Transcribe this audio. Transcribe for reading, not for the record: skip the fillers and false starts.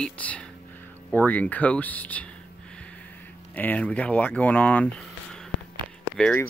Oregon coast, and we got a lot going on. Very,